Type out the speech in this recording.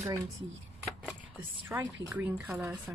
Going to the stripy green colour, so